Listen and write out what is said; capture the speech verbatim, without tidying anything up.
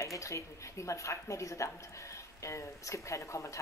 Eingetreten. Niemand fragt mehr dieses Amt. Äh, es gibt keine Kommentare.